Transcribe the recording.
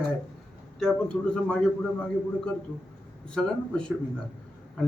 आहेत ते आपण थोडंसं मागे पुढे मागे पुढे करतो, सगळ्यांना पैसे मिळणार. आणि.